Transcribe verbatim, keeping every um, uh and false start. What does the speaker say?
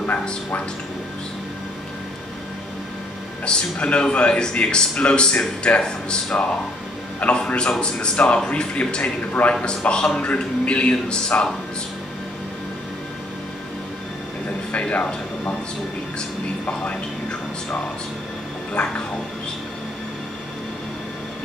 Mass white dwarfs. A supernova is the explosive death of a star, and often results in the star briefly obtaining the brightness of a hundred million suns. They then fade out over months or weeks and leave behind neutron stars or black holes.